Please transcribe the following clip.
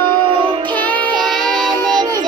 Canada.